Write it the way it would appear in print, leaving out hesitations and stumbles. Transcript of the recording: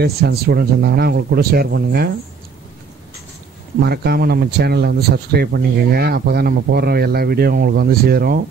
And students இருந்தாங்கன்னா அவங்களுக்கு கூட ஷேர் பண்ணுங்கள். மறக்காமல் நம்ம சேனலை வந்து சப்ஸ்கிரைப் பண்ணிக்கோங்க. அப்போ தான் நம்ம போடுற எல்லா வீடியோ உங்களுக்கு வந்து சேரும்.